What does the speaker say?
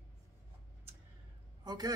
Okay.